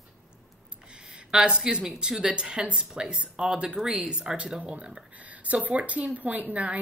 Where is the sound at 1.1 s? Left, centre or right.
Centre.